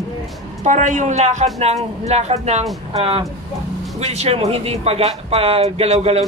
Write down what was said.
Para yung lakad ng wheelchair mo hindi paggalaw-galaw.